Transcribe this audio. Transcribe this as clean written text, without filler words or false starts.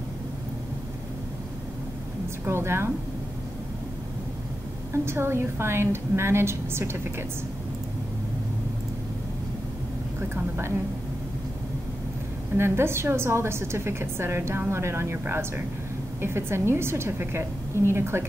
And scroll down until you find Manage Certificates. Click on the button. And then this shows all the certificates that are downloaded on your browser. If it's a new certificate, you need to click